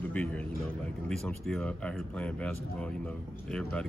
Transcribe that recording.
To be here, you know, like at least I'm still out here playing basketball. You know, everybody.